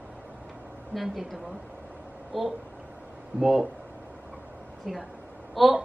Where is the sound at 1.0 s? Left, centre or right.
Centre.